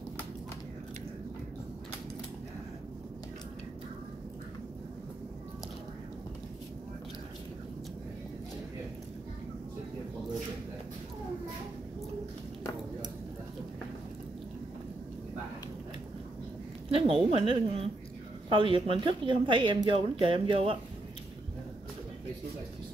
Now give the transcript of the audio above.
Sit here. Sit here for a little bit then. Oh, yes, that's okay. Nó ngủ mà nó thôi việc mình thức chứ không thấy em vô, nó chờ em vô á. Yeah, look at my face looks like she's.